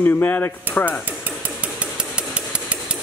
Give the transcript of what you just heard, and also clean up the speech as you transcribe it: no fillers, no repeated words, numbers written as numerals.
Pneumatic press.